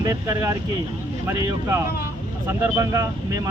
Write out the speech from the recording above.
అంబేద్కర్ గారికి మరి యొక్క సందర్భంగా మేము.